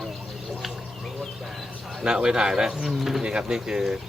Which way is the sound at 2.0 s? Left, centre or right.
Right.